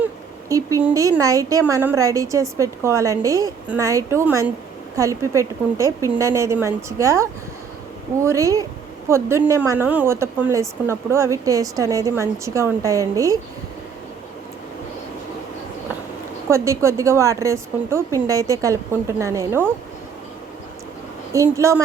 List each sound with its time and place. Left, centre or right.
0.0 s speech: centre
16.5 s speech: centre
21.3 s speech: centre